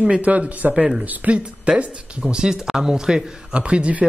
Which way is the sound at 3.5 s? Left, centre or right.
Right.